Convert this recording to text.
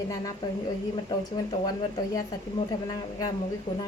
nānattavaṇṇino, iddhimanto jutimanto vaṇṇavanto yasassino, modamānā abhikkāmuṃ bhikkhūnaṃ.